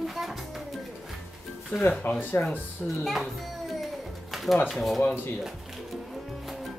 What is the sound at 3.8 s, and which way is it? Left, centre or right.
Music, centre.